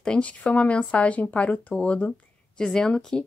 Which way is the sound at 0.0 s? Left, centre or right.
Centre.